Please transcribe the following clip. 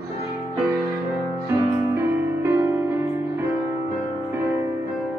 (no speech)